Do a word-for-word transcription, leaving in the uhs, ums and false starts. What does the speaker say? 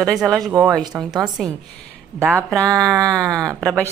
Todas elas gostam. Então, assim, dá pra, pra bastante.